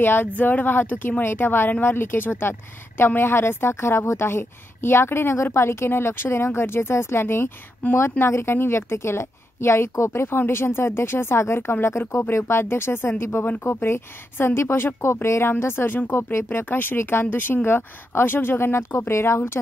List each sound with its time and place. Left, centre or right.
0.0 s a woman's voice: left
7.8 s speech: left
8.2 s a woman's voice: left
15.6 s a woman's voice: left
16.4 s speech: left
16.9 s a woman's voice: left